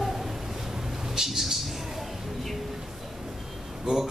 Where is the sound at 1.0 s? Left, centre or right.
Centre.